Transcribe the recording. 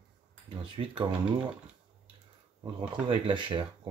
Et ensuite, quand on ouvre, on se retrouve avec la chair.